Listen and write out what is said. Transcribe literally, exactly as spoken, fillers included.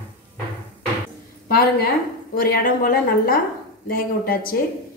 பாருங்கள், ஒரு இடம் போல் நல்லா வேக விட்டாச்சு.